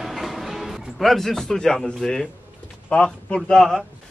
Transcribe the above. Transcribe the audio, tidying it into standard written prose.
Bura bizim studiyamızdır. Bax, burada.